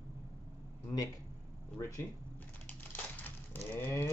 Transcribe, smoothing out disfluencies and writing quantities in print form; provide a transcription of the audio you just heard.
Nick Ritchie.